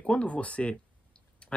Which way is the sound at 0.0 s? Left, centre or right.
Left.